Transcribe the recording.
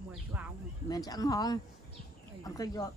មិនឆ្អឹងហងអង្គយក។